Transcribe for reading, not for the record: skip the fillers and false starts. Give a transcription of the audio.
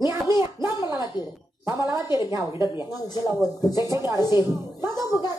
Mia, mia, non mi l'ava diri. Ma mi l'ava diri, mia, vita mia. Non ce la vuoi. Se, signora, sì. Ma dopo che